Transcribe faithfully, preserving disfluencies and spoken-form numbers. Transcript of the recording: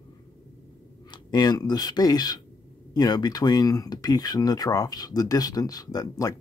And the space, you know, between the peaks and the troughs, the distance, that like